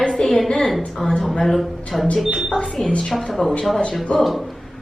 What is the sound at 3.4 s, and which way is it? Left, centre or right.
Speech, left.